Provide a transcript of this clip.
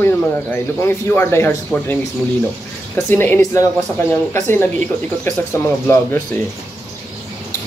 Yun, mga ka-idol. Kung if you are diehard supporter ni Mygz Molino. Kasi nainis lang ako sa kanyang, kasi nag-iikot-ikot kasi sa mga vloggers eh.